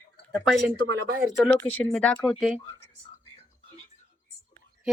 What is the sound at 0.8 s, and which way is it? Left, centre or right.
Speech, right.